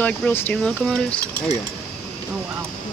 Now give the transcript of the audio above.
Like real steam locomotives? Oh yeah. Oh wow.